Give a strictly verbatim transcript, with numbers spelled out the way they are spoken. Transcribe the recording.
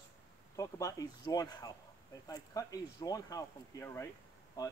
Talk about a Zornhau. If I cut a Zornhau from here, right, uh,